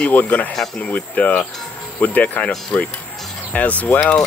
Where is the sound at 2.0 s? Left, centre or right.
Left.